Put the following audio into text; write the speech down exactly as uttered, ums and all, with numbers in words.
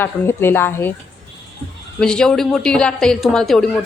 लाटून घेतलेला आहे. म्हणजे जेवढी मोठी लाटता येईल तुम्हाला तेवढी मोठी.